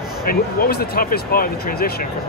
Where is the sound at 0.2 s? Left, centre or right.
Left.